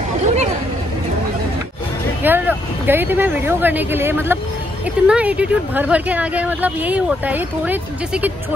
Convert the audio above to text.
यार गई थी मैं वीडियो करने के लिए, मतलब इतना एटीट्यूड भर भर के आ गया, मतलब यही होता है। ये थोड़े जैसे कि।